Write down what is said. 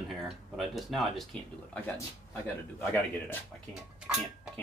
Here, but I just can't do it. I got to do it. I got to get it out. I can't.